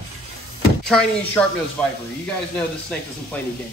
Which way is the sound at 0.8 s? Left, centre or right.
Centre.